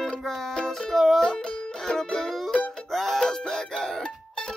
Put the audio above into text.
Grass grower and a bluegrass picker.